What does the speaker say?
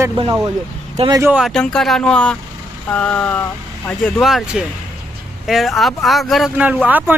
બનાવવો જોઈએ. તમે જો આ ટંકારાનો આ જે દ્વાર છે એ આ ગરકનાલું આ પણ.